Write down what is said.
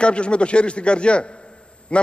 Κάποιος με το χέρι στην καρδιά να